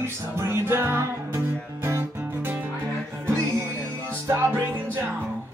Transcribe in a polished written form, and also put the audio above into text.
Stop bringing down. Please stop breaking down.